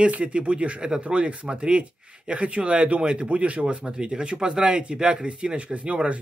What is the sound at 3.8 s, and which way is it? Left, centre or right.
A man's voice, right.